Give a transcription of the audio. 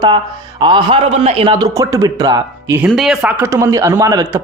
ಆಹಾರವನ್ನ ಏನಾದರೂ ಕೊಟ್ಟು ಬಿಟ್ರ? ಈ ಹಿಂದೆಯೇ ಸಾಕಷ್ಟು ಮಂದಿ ಅನುಮಾನ ವ್ಯಕ್ತ.